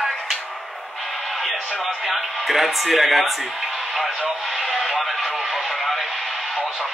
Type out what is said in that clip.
Yes, Sebastian. Grazie ragazzi. Also, 1 and 2 for Ferrari. Also.